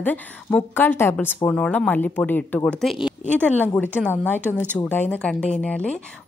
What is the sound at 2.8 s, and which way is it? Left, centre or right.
Speech, centre.